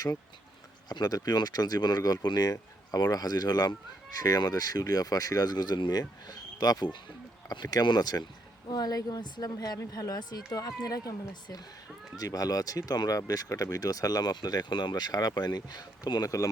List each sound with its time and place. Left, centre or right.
0.9 s speech: left